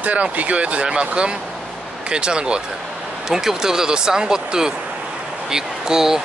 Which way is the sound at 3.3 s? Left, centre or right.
Centre.